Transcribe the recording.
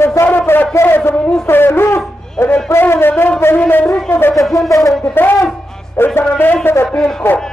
Necesario para que haya suministro de luz en el predio de Andrés Molina Enríquez 823, en San Andrés Telepilco.